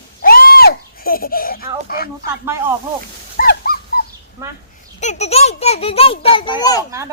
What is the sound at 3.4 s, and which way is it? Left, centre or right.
Dog, left.